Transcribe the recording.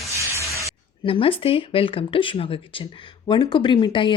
ನಮಸ್ತೆ, welcome to Shivamogga kitchen. ಒಣಕೊಬ್ಬರಿ ಮಿಠಾಯಿ.